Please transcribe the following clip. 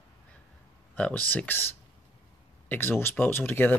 That was 6 exhaust bolts altogether.